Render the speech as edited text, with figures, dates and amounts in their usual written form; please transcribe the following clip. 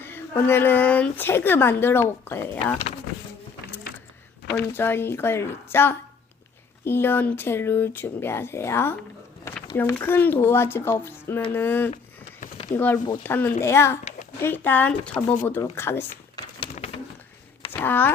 오늘은 책을 만들어 볼 거예요. 먼저 이걸 있죠? 이런 재료를 준비하세요. 이런 큰 도화지가 없으면은 이걸 못 하는데요. 일단 접어보도록 하겠습니다. 자.